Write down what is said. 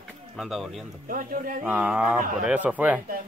Me anda doliendo. Ah, por eso fue.